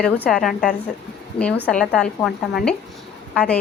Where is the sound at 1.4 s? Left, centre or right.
Left.